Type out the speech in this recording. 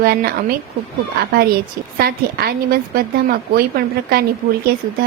પરિવારના અમે ખૂબ ખૂબ આભારી છીએ. સાથે આ નિબંધ સ્પર્ધામાં કોઈ પણ પ્રકારની ભૂલ કે સુધાર.